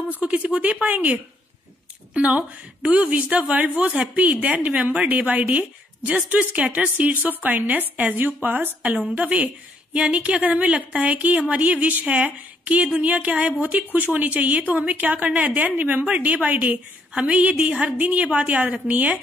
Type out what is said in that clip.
हम उसको किसी को दे पाएंगे? Now, do you wish the world was happy? Then remember day by day just to scatter seeds of kindness as you pass along the way. यानी कि अगर हमें लगता है कि हमारी ये विश है कि ये दुनिया क्या है, बहुत ही खुश होनी चाहिए, तो हमें क्या करना है? Then remember day by day, हमें ये हर दिन ये बात याद रखनी है।